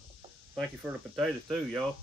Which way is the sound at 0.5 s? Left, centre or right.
Centre.